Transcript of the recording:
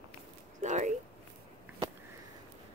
Sorry.